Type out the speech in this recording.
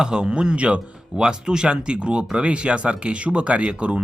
मुंज, वास्तुशांती, गृहप्रवेश यासारखे शुभ कार्य करू.